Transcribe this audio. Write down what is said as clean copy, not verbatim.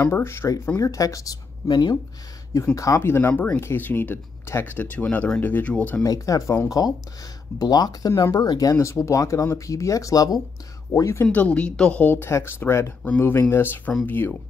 Number straight from your texts menu. You can copy the number in case you need to text it to another individual to make that phone call. Block the number. Again, this will block it on the PBX level, or you can delete the whole text thread, removing this from view.